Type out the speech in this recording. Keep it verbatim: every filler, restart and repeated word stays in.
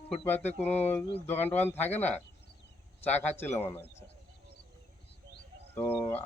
ফুটপাতে কোনো দোকান টোকান থাকে না, চা খাচ্ছিল মনে হচ্ছে। তো।